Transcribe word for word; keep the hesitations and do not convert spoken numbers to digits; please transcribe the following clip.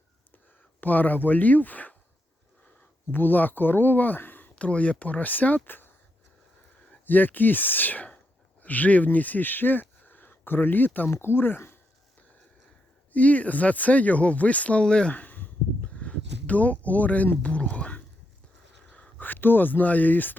Пара волів, була корова, троє поросят, якісь живність іще, кролі, там кури. І за це його вислали до Оренбургу. Хто знає історію,